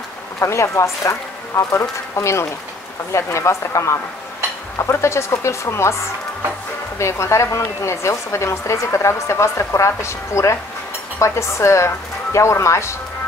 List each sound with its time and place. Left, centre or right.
0.4 s speech: left
7.0 s speech: left